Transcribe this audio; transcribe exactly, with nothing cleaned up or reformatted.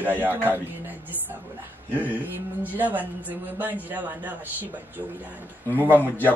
Yakabi. Tugenda gisabula. Eh. Eh, njiraba nze bwe mba njiraba ndaba Sheebah Jowy Landa. Muba mujja.